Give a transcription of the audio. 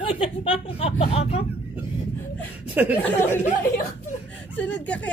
Sunod ka kay.